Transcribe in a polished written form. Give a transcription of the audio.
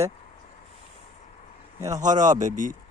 Yani harabe bir.